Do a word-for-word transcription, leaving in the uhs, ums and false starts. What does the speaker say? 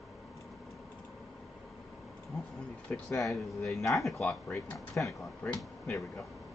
Well, let me fix that. It is a nine o'clock break, not ten o'clock break. There we go.